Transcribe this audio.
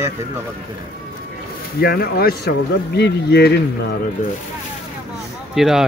Həyət evi ağacıdır. Yəni ay sağ bir yerin narıdır. Bir.